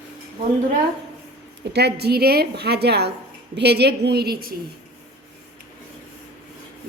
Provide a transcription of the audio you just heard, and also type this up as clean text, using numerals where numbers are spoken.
বন্ধুরা, এটা জিরে ভাজা, ভেজে গুঁড়িয়েছি।